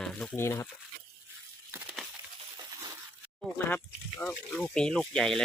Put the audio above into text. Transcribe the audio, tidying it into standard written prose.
ลูกนี้นะครับ ลูกนะครับ ลูกนี้ลูกใหญ่เลย